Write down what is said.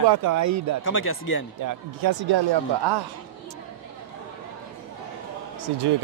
Wa kawaida tu. Kama kiasi gani? Ya, kiasi gani hapa? Ah. Sijui.